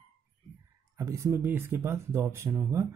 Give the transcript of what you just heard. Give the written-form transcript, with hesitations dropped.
अब इसमें भी इसके पास दो ऑप्शन होगा।